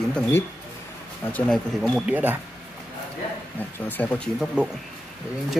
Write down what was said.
9 tầng lít. Ở trên này thì có một đĩa đạp. Đấy, cho xe có 9 tốc độ. Đấy, chiếc.